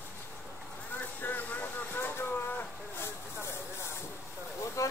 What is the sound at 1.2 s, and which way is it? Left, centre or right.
Vehicle, left.